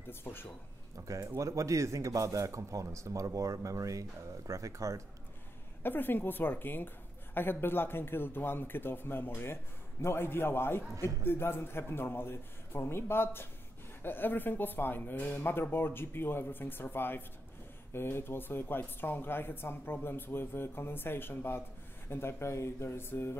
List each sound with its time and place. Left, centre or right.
0.1 s speech: left
1.0 s speech: right
5.8 s speech: left
15.5 s speech: left